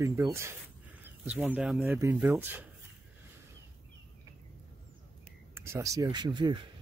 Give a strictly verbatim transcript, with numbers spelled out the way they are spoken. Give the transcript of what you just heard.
Been built. There's one down there being built. So that's the ocean view.